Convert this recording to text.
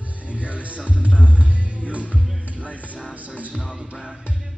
And girl, it's something about you. Lifetime searching all around.